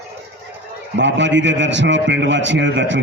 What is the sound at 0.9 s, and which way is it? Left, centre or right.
A man's voice, right.